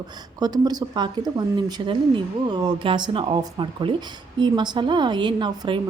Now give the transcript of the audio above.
ಕೊತ್ತಂಬರಿ ಸೊಪ್ಪು ಹಾಕಿದ್ದು ಒಂದು ನಿಮಿಷದಲ್ಲಿ ನೀವು ಗ್ಯಾಸನ್ನು ಆಫ್ ಮಾಡ್ಕೊಳ್ಳಿ. ಈ ಮಸಾಲ ಏನು ನಾವು ಫ್ರೈ.